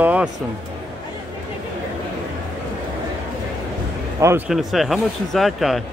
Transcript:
Awesome. I was going to say, how much is that guy?